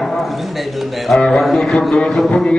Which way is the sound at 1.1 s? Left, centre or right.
Centre.